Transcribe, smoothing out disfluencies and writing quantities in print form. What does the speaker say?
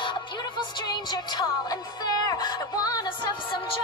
A beautiful stranger, tall and fair. I wanna stuff some.